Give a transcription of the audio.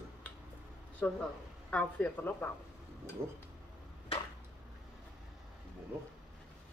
So, ao phiệt của nó bảo. Bonjour. Bonjour.